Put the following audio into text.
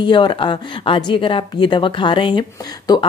है और आज ही अगर आप ये दवा खा रहे हैं तो।